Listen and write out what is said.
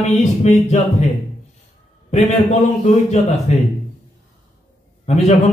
ইশক মে ইজ্জত হে, প্রেমের কলঙ্ক ইজ্জত আছে। আমি যখন